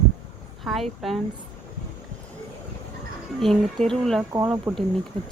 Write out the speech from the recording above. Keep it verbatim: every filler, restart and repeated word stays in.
Hi friends, எங்கள் தெருவில் கோலப் போட்டி இன்றைக்கி.